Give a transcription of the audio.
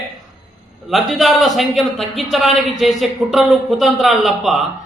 లబ్ధిదారుల సంఖ్యను తగ్గించడానికి చేసే కుట్రలు కుతంత్రాలు తప్ప.